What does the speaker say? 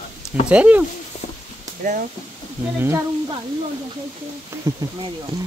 ¿En serio? Le echar un galón de aceite. Medio.